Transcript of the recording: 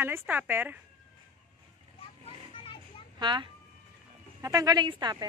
Ano, stopper? Ha? Natanggal yung stopper?